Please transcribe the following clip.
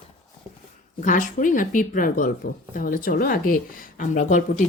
ঘাসফড়িং আর পিঁপড়ার গল্প। তাহলে চলো আগে আমরা গল্পটি।